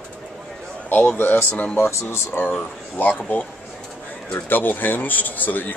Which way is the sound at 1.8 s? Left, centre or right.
Left.